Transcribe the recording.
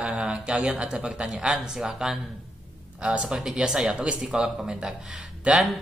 Kalian ada pertanyaan, silahkan seperti biasa ya, tulis di kolom komentar. Dan